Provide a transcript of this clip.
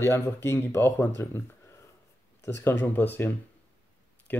Die einfach gegen die Bauchwand drücken. Das kann schon passieren.